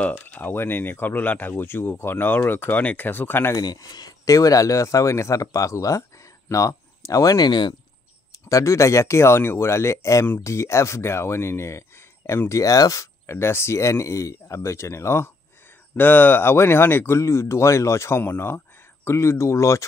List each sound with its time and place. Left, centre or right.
0.0 s speech: left
4.3 s speech: left
8.5 s speech: left
12.4 s speech: left
13.3 s speech: left
16.0 s speech: left
18.2 s speech: left
19.0 s speech: left